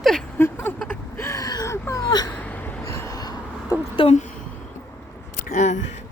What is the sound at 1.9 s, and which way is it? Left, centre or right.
Whimper, left.